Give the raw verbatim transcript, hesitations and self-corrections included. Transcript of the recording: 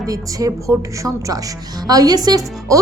দিচ্ছে ভোট সন্ত্রাস। আইএসএফ ও।